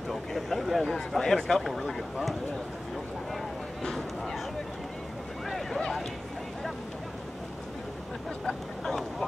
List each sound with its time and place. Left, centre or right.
0.1 s speech: centre
3.8 s speech: centre
5.5 s speech: centre
8.5 s speech: centre